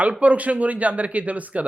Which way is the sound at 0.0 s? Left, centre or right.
Right.